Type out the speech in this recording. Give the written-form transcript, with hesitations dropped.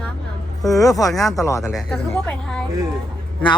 เออฟอนงานตลอดแต่แหละ ก็คือว่าไปไทย หนาว